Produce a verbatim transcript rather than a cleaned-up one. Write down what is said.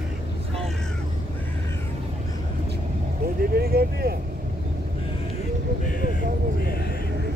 O demiri gördü ya.